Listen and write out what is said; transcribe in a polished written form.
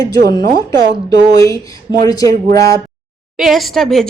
জন্য টক দই, মরিচের গুঁড়া, পেঁয়াজটা ভেজে।